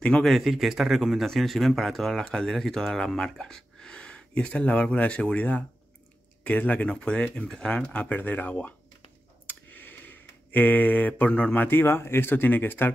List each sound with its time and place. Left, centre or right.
0.2 s speech: centre
7.9 s speech: left
9.5 s a sound: left
11.8 s speech: left